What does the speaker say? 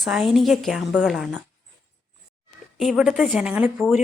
സൈനിക ക്യാമ്പുകളാണ്. ഇവിടുത്തെ ജനങ്ങളിൽ.